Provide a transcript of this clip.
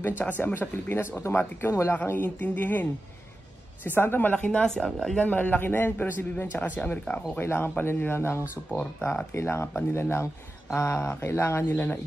Tsaka si Amir sa Pilipinas, automatic yun, wala kang iintindihin. Si Sandra malaki na, si Alian malaki na yan, pero si Vivian tsaka si Amerika ako, kailangan pa nila ng suporta at kailangan pa nila ng, kailangan nila na.